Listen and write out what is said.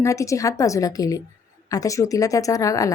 पुन्हा तिचे हात बाजूला केले. आता श्रुतीला त्याचा राग आला.